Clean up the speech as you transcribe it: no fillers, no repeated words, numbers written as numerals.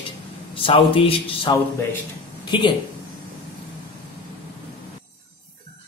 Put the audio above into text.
South east, south west, ठीक है।